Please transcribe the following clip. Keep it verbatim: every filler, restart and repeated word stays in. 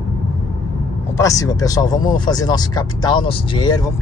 Vamos pra cima, pessoal. Vamos fazer nosso capital, nosso dinheiro. Vamos.